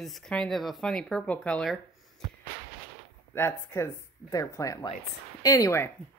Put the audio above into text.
Is kind of a funny purple color. That's because they're plant lights. Anyway.